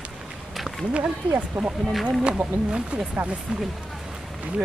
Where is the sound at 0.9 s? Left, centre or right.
Right.